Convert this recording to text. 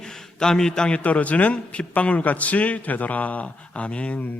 땀이 땅에 떨어지는 핏방울 같이 되더라. 아멘.